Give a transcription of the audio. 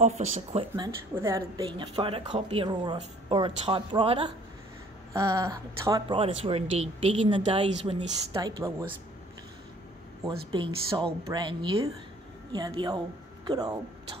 Office equipment without it being a photocopier or a typewriter. Typewriters were indeed big in the days when this stapler was being sold brand new. You know, the old good old